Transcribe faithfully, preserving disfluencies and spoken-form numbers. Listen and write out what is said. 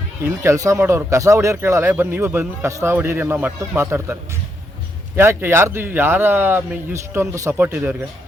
ಇಲ್ಲಿ ಕೆಲಸ ಮಾಡೋರು ಕಸ ಹೊಡಿಯೋರು ಕೇಳಲ್ಲ, "ಏ, ಬಂದು ನೀವು ಬಂದು ಕಸ ಹೊಡೀರಿ" ಅನ್ನೋ ಮಟ್ಟಕ್ಕೆ ಮಾತಾಡ್ತಾರೆ. ಯಾಕೆ? ಯಾರ್ದು ಯಾರ ಮೇ- ಇಷ್ಟೊಂದು ಸಪೋರ್ಟ್ ಇದೆ ಅವ್ರಿಗೆ?